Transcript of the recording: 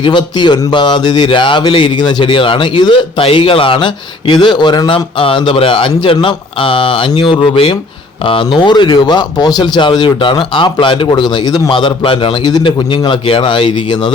29-ാം തീയതി രാവിലെ ഇരിക്കുന്ന ചെടികളാണ്. ഇത് തൈകളാണ്. ഇത് ഒരെണ്ണം എന്താ പറയുക, 5 എണ്ണം 500 രൂപയും 100 രൂപ പോസ്റ്റൽ ചാർജ് വിട്ടാണ് ആ പ്ലാന്റ് കൊടുക്കുന്നത്. ഇത് മദർ പ്ലാന്റ് ആണ്. ഇതിന്റെ കുഞ്ഞുങ്ങളൊക്കെയാണ് ആ ഇരിക്കുന്നത്.